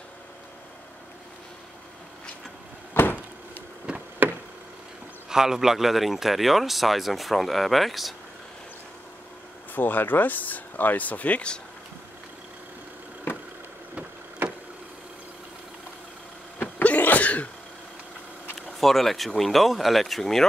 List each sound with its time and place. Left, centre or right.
2.9 s a sound: left
3.9 s a sound: right
5.3 s speech: centre
9.8 s speech: left
16.7 s cough: left
18.8 s speech: centre